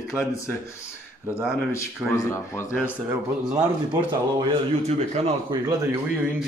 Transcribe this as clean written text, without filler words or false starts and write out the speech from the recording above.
Kladnice Radanović koji Pozdrav, pozdrav. Jeste, evo, za Narodni portal, ovo je jedan YouTube kanal koji gledaju i u Indiji.